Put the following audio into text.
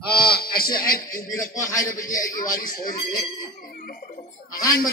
ꯑꯁꯤ ꯑꯩ ꯄꯨꯕꯤꯔꯛꯄ ꯍꯥꯏꯔꯕꯗꯤ ꯑꯩꯒꯤ ꯋꯥꯔꯤ ꯁꯣꯏꯔꯤꯕꯅꯤ꯫ ꯑꯍꯥꯟꯕ꯫